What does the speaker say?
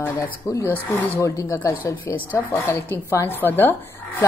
That school. Your school is holding a cultural fiesta for collecting funds for the